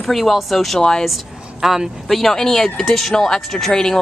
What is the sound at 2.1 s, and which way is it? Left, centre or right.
Speech, centre.